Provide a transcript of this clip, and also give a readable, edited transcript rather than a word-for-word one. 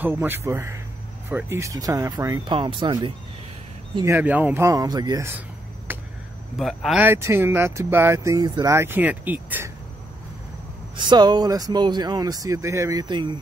Whole much for Easter time frame, Palm Sunday. You can have your own palms, I guess. But I tend not to buy things that I can't eat. So let's mosey on to see if they have anything.